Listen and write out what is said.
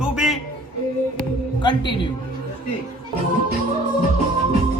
To be continue.